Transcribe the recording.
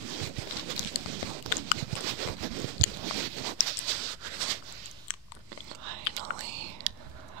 Finally.